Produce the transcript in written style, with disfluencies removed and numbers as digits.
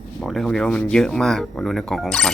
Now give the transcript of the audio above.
บอกได้คำเดียวว่ามันเยอะมากมาดูในกล่องของขวัญ